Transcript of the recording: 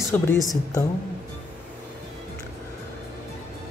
Sobre isso então.